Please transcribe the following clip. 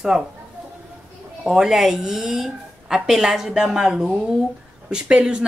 Pessoal, olha aí a pelagem da Malu, os pelos.